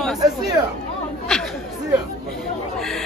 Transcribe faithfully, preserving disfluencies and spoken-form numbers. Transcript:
Sia. Sia.